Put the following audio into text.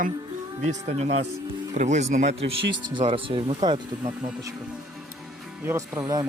Відстань у нас приблизно метрів 6. Зараз я її вмикаю, тут одна кнопочка. І розправляємо.